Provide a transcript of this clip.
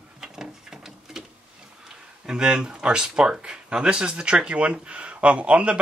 And then our spark. Now this is the tricky one. On the